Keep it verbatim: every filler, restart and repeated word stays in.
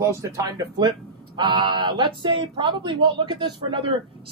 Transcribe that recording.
Close to time to flip. Uh, let's say probably won't look at this for another.